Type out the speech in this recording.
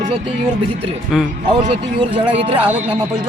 ಜೊತೆ ಇವ್ರು ಬಿದ್ದಿತ್ರಿ. ಅವ್ರ ಜೊತೆ ಇವ್ರ ಜಗಳ ಐತ್ರಿ. ಅದಕ್ಕೆ ನಮ್ಮ ಅಪ್ಪಾಜಿ.